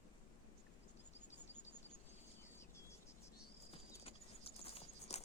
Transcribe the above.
(no speech)